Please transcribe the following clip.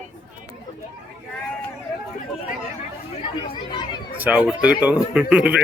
ചവിട്ട് കിട്ടുമെന്ന്.